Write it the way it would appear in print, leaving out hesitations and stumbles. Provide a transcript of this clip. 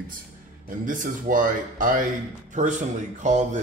And this is why I personally call